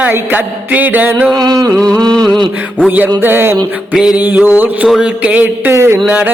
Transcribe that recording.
கற்றிடனும். உயர்ந்த பெரியோர் சொல் கேட்டு.